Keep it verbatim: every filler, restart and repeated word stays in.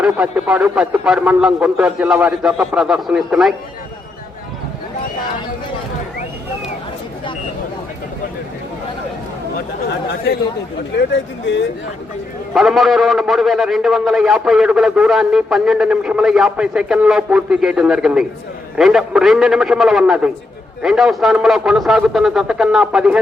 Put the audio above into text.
పత్తిపాడు పత్తిపాడు మండలం, గుంటూరు జిల్లా వారి జత ప్రదర్శనిస్తున్నాయి. పదమూడో రౌండ్ మూడు వేల రెండు వందల యాభై అడుగుల దూరాన్ని పన్నెండు నిమిషముల యాభై సెకండ్లో పూర్తి చేయడం జరిగింది. రెండు రెండు నిమిషముల ఉన్నది. రెండవ స్థానంలో కొనసాగుతున్న జత కన్నా పదిహేను.